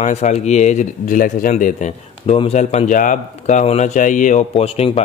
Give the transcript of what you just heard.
5 साल की age relaxation देते हैं। डोमिसाइल पंजाब का होना चाहिए और पोस्टिंग।